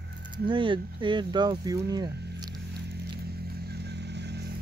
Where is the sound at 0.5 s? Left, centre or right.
Right.